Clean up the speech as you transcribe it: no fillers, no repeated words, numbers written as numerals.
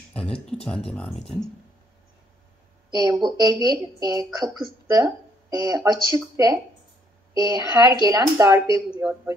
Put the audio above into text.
Evet, lütfen devam edin. Bu evin kapısı açık ve her gelen darbe vuruyor.